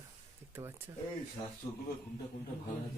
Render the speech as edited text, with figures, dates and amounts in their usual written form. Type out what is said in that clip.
দেখতে পাচ্ছ। এই স্বাস্থ্যগুলো কোনটা কোনটা ভালো।